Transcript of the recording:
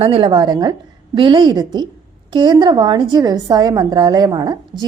ഗുണനിലവാരങ്ങൾ വിലയിരുത്തി കേന്ദ്ര വാണിജ്യ വ്യവസായ മന്ത്രാലയമാണ്.